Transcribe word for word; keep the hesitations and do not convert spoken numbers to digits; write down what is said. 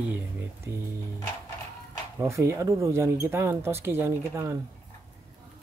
Betty. Lofi, aduh, aduh, jangan gigit tangan, Toski jangan gigit tangan.